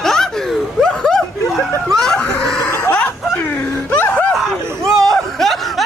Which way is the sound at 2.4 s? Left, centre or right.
Centre.